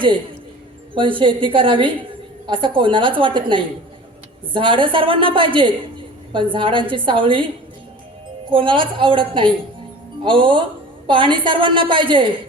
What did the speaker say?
पण शेती करावी असं कोणालाच वाटत नाही. झाडं सर्वांना पाहिजेत, पण झाडांची सावली कोणालाच आवडत नाही. अहो, पाणी सर्वांना पाहिजे.